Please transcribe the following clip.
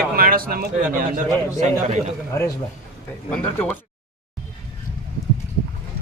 એક માણસને મોકલો ને અંદર સાઈન કરાવી નાખો. હરેશભાઈ. 15થી ઓછી.